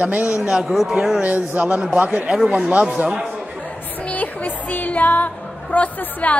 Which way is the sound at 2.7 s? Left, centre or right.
Right.